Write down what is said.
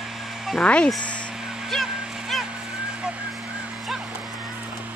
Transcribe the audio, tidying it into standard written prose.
Nice.